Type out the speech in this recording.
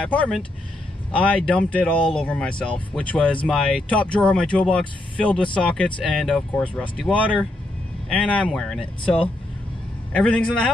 Apartment, I dumped it all over myself, which was my top drawer of my toolbox filled with sockets and of course rusty water, and I'm wearing it. So everything's in the house.